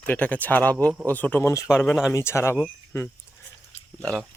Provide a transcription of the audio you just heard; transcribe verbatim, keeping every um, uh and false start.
তো এটাকে ছাড়াবো, ও ছোটো মানুষ পারবে না, আমি ছাড়াবো। হুম, দাঁড়াও।